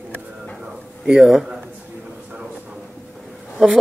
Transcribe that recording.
יא.